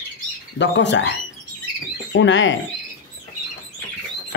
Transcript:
Dos cosas. Una es